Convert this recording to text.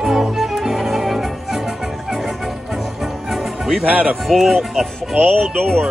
We've had a full, all door.